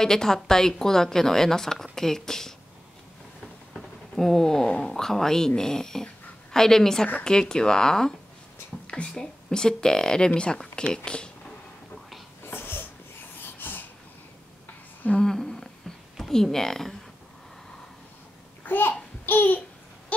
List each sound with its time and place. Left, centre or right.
0.0 s a woman's voice: centre
3.7 s a sound: centre
4.6 s speech: left
4.9 s a woman's voice: centre
12.4 s wheeze: left
13.4 s a sound: left
15.1 s speech: centre
18.6 s a child's voice: left
19.2 s babbling: left
20.1 s a sound: left